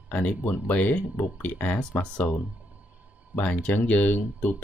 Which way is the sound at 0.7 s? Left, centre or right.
Left.